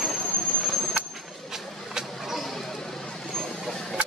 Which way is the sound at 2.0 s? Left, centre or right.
Centre.